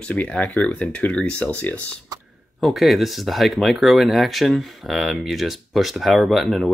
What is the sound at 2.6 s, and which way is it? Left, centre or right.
Speech, centre.